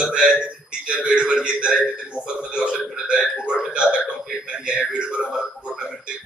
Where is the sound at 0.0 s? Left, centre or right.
Centre.